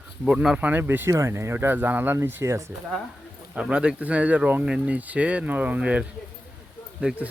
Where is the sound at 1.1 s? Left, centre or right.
Right.